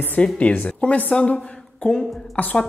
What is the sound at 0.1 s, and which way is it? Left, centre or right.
A woman's voice, left.